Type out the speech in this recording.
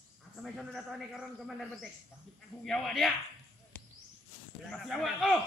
Asa may sunod na to ni karon, Commander Batik? Bakit akong yawa diya? Mas yawa ko!